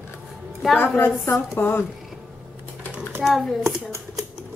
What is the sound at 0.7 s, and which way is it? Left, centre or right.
A woman's voice, left.